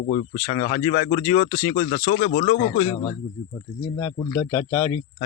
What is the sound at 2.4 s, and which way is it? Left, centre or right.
Speech, centre.